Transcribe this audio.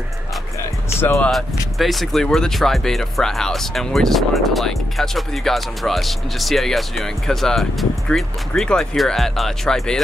Okay, so basically we're the TriBeta frat house, and we just wanted to like catch up with you guys on Rush and just see how you guys are doing, because Greek life here at TriBeta